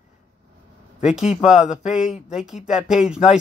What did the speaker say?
They keep that page nice.